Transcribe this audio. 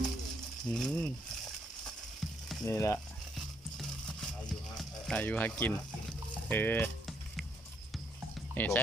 นี่แหละ หาอยู่หากิน นี่ใช้